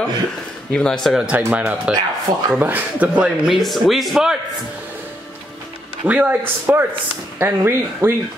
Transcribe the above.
Even though I still got to tighten mine up, but we're about to play Wii Sports. We like sports, and we.